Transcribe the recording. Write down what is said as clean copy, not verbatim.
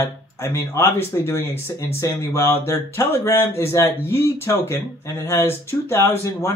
I mean, obviously doing insanely well. Their Telegram is at YiToken, and it has 2,100.